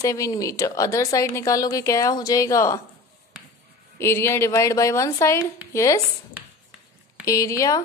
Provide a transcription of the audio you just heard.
7 metre. Other side निकालोगे क्या हो जाएगा? Area divide by one side, yes, area.